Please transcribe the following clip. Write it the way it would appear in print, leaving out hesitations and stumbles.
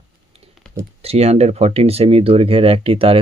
314 semi দৈর্ঘ্যের একটি তারের।